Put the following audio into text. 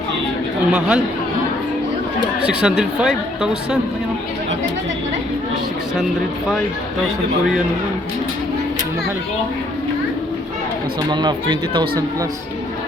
Ang mahal. 605,000. Ayan o. 605,000 Korean won. Ang mahal. Nasa mga 20,000 plus.